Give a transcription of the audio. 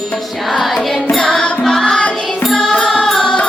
ಈಶಾಯನ್ನ ಪಾಲಿಸೋ.